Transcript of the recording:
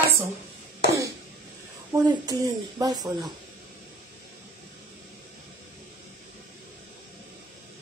Káàsán. Wọ́n ní kí ni bye for now.